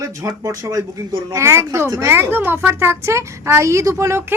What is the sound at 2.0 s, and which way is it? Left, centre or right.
A woman's voice, right.